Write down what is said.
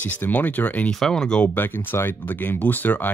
System Monitor, and if I want to go back inside the GameBooster, I